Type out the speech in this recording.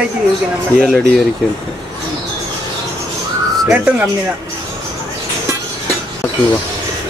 இருக்கு நம்ம. 7 அடி வரைக்கும் இருக்குது. ரேட்டும் கம்மி தான்.